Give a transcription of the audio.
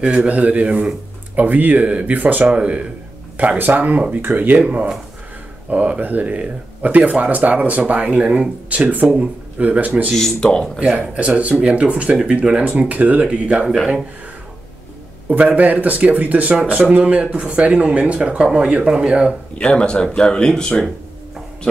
Hvad hedder det? Og vi får så pakket sammen, og vi kører hjem, og hvad hedder det? Og derfra der starter der så bare en eller anden telefon, hvad skal man sige? Storm. Altså. Ja, altså, jamen, det var fuldstændig vildt. Det var nærmest sådan en kæde, der gik i gang der, ikke? Og hvad er det, der sker? Fordi det er så er det noget med, at du får fat i nogle mennesker, der kommer og hjælper dig med at. Ja, men altså, jeg er jo alene på søen.